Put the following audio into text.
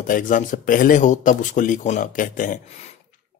होता है, एग्जाम से पहले हो तब उसको लीक होना कहते हैं।